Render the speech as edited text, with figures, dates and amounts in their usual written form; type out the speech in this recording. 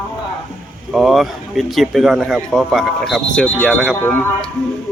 ขอปิดคลิปไปก่อนนะครับ ขอฝากนะครับเซอร์เบียนะครับผม